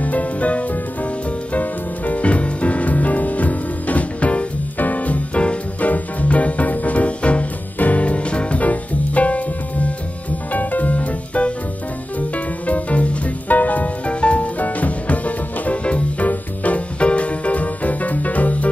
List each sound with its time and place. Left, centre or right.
0.0 s music: left
4.7 s music: left
14.0 s music: left